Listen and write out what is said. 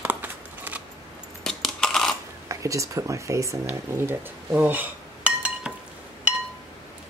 I could just put my face in that and eat it. Oh.